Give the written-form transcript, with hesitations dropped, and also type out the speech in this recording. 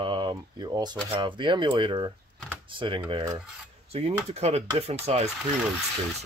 You also have the emulator sitting there. So you need to cut a different size preload spacer.